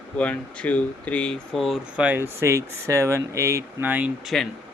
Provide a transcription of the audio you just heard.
1, 2, 3, 4, 5, 6, 7, 8, 9, 10.